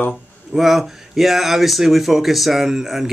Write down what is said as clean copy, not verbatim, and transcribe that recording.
Well, yeah, obviously we focus on